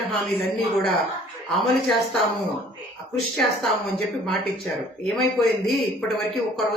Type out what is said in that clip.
హామీలన్నీ కూడా అమలు చేస్తాము, కృషి చేస్తాము అని చెప్పి మాట ఇచ్చారు. ఏమైపోయింది? ఇప్పటి వరకు ఒక్క రోజు.